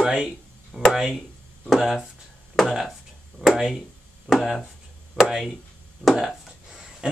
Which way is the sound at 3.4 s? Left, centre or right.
Centre.